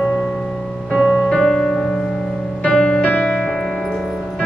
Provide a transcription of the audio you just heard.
(no speech)